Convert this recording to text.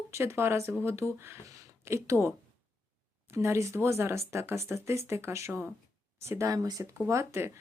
чи два рази в году. І то на Різдво зараз така статистика, що сідаємо святкувати.